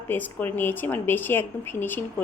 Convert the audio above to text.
Paste করে নিয়েছি, মানে বেশি একদম ফিনিশিং।